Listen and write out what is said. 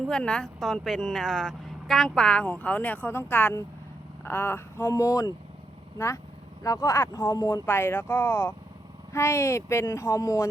พื่อนๆนะ ตอนเป็น ก้างปลาของเขาเนี่ยเขาต้องการ ฮอร์โมน นะเราก็อัดฮอร์โมนไปแล้วก็ ให้เป็นฮอร์โมน